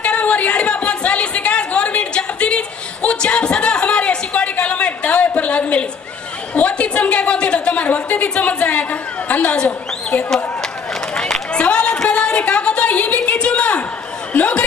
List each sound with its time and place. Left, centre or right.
0.0 s chatter: left
6.5 s a woman's voice: left
11.1 s a sound: centre